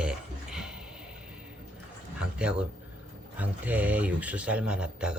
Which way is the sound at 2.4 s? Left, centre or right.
Centre.